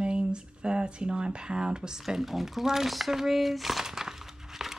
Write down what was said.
Means £39 was spent on groceries.